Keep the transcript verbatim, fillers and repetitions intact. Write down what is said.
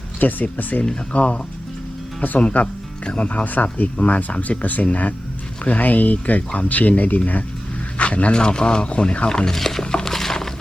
เจ็ดสิบเปอร์เซ็นต์แล้วก็ ผสมกับกากมะพร้าวสับอีกประมาณ สามสิบเปอร์เซ็นต์นะฮะเพื่อให้เกิดความชื้นในดินนะฮะ จากนั้นเราก็คนให้เข้ากันเลย